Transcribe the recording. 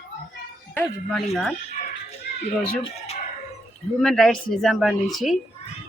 Good morning all. ఈరోజు human rights Nizamabad నుంచి.